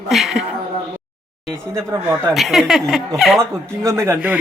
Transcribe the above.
ചേച്ചീന്റെ അപ്പുറം ഫോട്ടോ ഓളെ കുക്കിംഗ് ഒന്ന് കണ്ടുപിടിക്കും.